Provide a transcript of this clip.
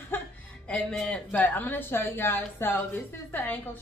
And then, but I'm gonna show you guys. So this is the ankle.